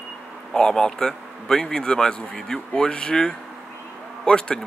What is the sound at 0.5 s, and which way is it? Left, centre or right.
A man's voice, centre.